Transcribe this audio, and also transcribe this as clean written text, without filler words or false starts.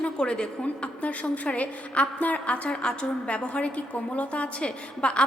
করে দেখুন আপনার সংসারে আপনার আচার আচরণ ব্যবহারে কি কোমলতা আছে বা।